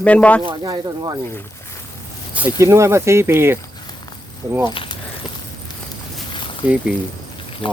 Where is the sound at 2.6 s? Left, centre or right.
Right.